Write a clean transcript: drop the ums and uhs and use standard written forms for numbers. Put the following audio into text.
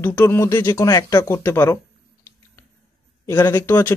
দুটোর মধ্যে যে কোনো একটা করতে পারো। এখানে দেখতে পাচ্ছ।